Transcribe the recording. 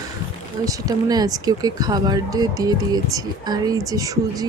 সেটা মনে হয় আজকে ওকে খাবার দিয়ে দিয়েছি। আর এই যে সুজি।